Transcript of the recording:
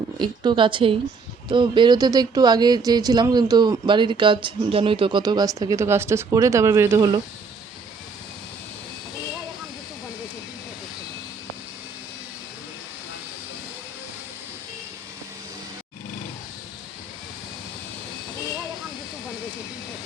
একটু কাছেই। তো বেরোতে তো একটু আগে চেয়েছিলাম, কিন্তু বাড়ির কাজ জানোই তো কত কাজ থাকে, তো কাজ টাজ করে তারপর বেরোতে হলো।